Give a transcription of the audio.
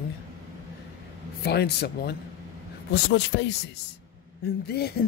Find someone. We'll switch faces. And then.